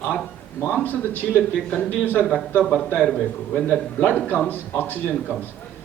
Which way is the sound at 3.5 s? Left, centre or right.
Left.